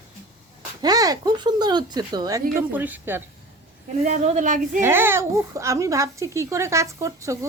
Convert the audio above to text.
হ্যাঁ, খুব সুন্দর হচ্ছে তো, একদম পরিষ্কার। কেন যা রোদ লাগছে। হ্যাঁ, উফ, আমি ভাবছি কি করে কাজ করছো গো।